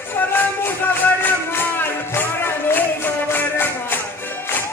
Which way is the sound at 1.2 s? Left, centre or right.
Left.